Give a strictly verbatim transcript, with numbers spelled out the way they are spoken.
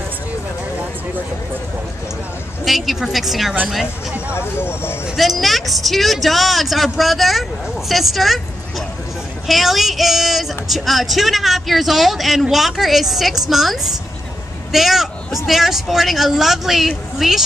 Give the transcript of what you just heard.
Thank you for fixing our runway. The next two dogs are brother, sister. Haley is uh, two and a half years old and Walker is six months. They are, they are sporting a lovely leash.